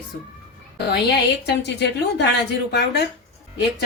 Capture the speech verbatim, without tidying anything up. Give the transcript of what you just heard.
તો અહીંયા એક ચમચી જેટલું ધાણા જીરું પાવડર, એક.